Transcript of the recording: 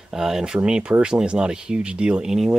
And for me personally, it's not a huge deal anyway.